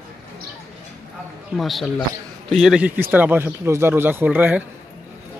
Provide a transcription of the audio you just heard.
माशाल्लाह। तो ये देखिए किस तरह सब रोज़ा रोज़ा खोल रहे हैं।